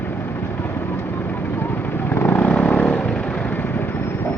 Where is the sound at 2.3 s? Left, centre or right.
Left.